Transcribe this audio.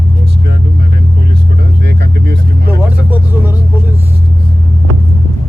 Coast Guard, marine police కూడా they continuously. What is the purpose of marine police?